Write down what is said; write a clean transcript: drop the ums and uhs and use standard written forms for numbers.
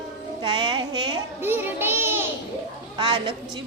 काय आहे? पालकची.